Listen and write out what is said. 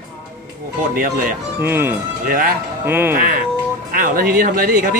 โคตรเนี้ยบเลยอ่ะ โอเคไหม อ้าวแล้วทีนี้ทำอะไรได้อีกครับพี่?